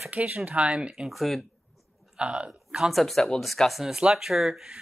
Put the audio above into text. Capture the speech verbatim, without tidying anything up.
Verification time include uh, concepts that we'll discuss in this lecture.